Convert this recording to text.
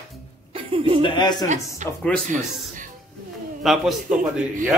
It's the essence of Christmas. Tapos ito pa din.